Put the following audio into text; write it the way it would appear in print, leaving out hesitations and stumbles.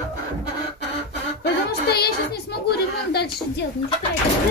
Потому что я сейчас не смогу ремонт дальше делать. Не.